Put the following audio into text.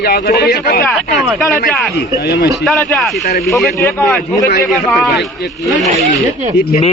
29, 50, 3000, 3000, 29, 51, 29, 51. બે.